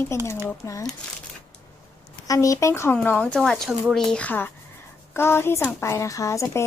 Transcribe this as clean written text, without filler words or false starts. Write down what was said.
นี่เป็นยางลบนะ อันนี้เป็นของน้องจังหวัดชลบุรีค่ะ ก็ที่สั่งไปนะคะจะเป็น